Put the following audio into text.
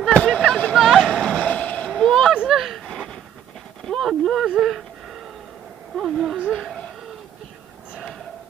Даже когда? Боже! О боже! О боже!